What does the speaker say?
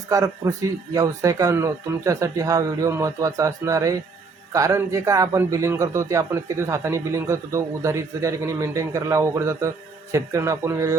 नमस्कार कृषी व्यावसायिकांनो, तुमच्यासाठी हा व्हिडिओ महत्त्वाचा असणार आहे. कारण जे काय आपण बिलिंग करतो ते आपण इतके दिवस हाताने बिलिंग करत होतो. उधारीचं त्या ठिकाणी मेंटेन करायला अवघड जातं. शेतकऱ्यांना आपण वेळेवर.